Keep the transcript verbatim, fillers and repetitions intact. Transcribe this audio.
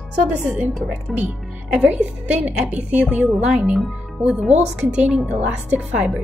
So this is incorrect. B. A very thin epithelial lining with walls containing elastic fibers.